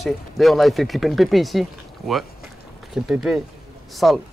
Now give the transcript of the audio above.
D'ailleurs, on avait fait le clip NPP ici. Ouais. NPP, sale.